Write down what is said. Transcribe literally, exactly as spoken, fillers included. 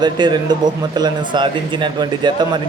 మొదటి రెండు బహుమతులను సాధించినటువంటి జత. మరి.